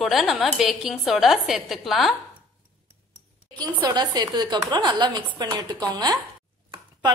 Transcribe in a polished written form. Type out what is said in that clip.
கூட நம்ம baking soda சேர்த்துக்கலாம். பேக்கிங் சோடா சேர்த்ததுக்கு அப்புறம் நல்லா மிக்ஸ் பண்ணி விட்டுக்கோங்க.